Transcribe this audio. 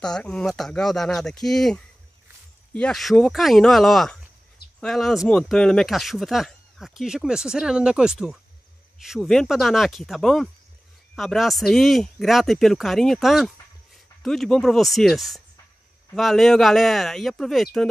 Um matagal danado aqui. E a chuva caindo, olha lá, ó. Olha lá nas montanhas, como é que a chuva tá. Aqui já começou serenando onde é que eu estou. Chovendo pra danar aqui, tá bom? Abraço aí, grato aí pelo carinho, tá? Tudo de bom pra vocês. Valeu, galera. E aproveitando